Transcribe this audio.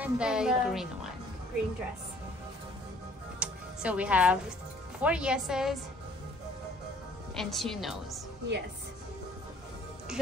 And the green one. Green dress. So we have 4 yeses and 2 no's. Yes.